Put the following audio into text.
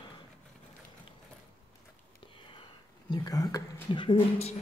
Никак не шевелится.